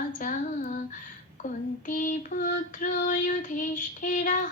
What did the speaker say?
রাজা কুন্তি পুত্র যুধিষ্ঠিরঃ।